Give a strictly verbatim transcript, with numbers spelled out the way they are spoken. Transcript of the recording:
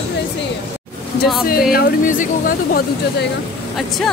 वैसे ही है, जैसे लाउड म्यूजिक होगा तो बहुत ऊंचा जाएगा। अच्छा।